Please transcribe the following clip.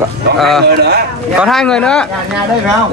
Còn hai người nữa. Còn hai người nữa. Nhà đây phải không?